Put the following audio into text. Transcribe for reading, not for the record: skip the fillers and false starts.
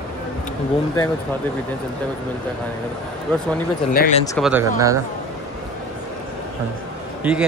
घूमते हैं, कुछ खाते पीते हैं, चलते हैं, कुछ मिलता है खाने का। तो सोनी पे चलने हैं, लेंस का पता करना है ना। हाँ ठीक है।